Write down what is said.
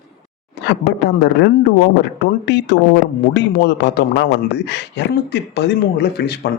But அந்த 2 over 20th over முடியும் போது பார்த்தோம்னா வந்து 213இல் ஃபினிஷ்.